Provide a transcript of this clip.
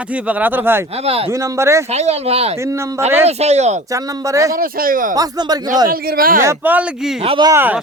কাঠি পাকড়া। আতর ভাই, হ্যাঁ ভাই। 2 নম্বরে সাইওয়াল ভাই। 3 নম্বরে আবারও সাইওয়াল। 4 নম্বরে আবারও সাইওয়াল। 5 নম্বরে কি ভাই? নেপাল গির ভাই। নেপাল গির। হ্যাঁ ভাই।